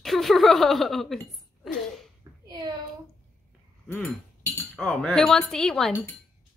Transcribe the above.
Gross. Ew. Oh man. Who wants to eat one?